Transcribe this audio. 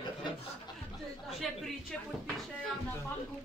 Še priče podpišejo.